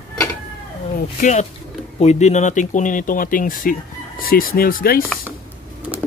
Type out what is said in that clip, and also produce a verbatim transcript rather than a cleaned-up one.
Okay, at pwede na natin kunin itong ating sea, sea snails guys.